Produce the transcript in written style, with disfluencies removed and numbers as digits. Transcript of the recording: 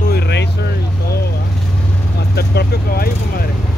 Y Racer y todo, ¿va? Hasta el propio caballo, comadre.